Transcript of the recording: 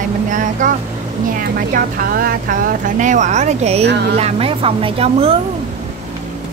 Mình có nhà mà cho thợ thợ thợ nail ở đó chị, làm mấy cái phòng này cho mướn.